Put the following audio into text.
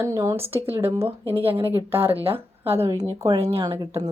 Non സ്റ്റിക്കിലിടുമ്പോൾ എനിക്കങ്ങനെ കിട്ടാറില്ല, അതൊഴിഞ്ഞ് കുഴഞ്ഞാണ് കിട്ടുന്നത്.